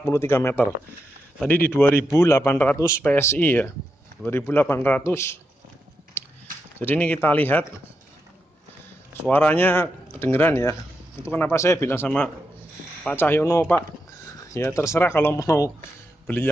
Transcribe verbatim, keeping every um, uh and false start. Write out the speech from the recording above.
puluh tiga meter. Tadi di dua ribu delapan ratus P S I ya, dua ribu delapan ratus. Jadi ini kita lihat suaranya kedengeran ya. Itu kenapa saya bilang sama Pak Cahyono, Pak, ya terserah kalau mau beli.